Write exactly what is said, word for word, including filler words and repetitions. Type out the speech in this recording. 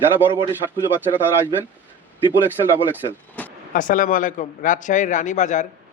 যারা বড় বড় শার্ট খুঁজে পাচ্ছে না, তারা আসবেন, triple XL, double XL. আসসালামু আলাইকুম। রাজশাহীর রানীবাজার।